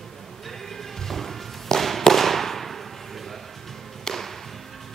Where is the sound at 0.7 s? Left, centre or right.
Centre.